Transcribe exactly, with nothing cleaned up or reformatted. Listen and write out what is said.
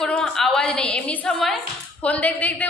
কোনো আওয়াজ নেই। এমনি সময় ফোন দেখতে দেখতে।